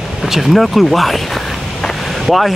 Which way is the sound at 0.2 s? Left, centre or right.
Centre.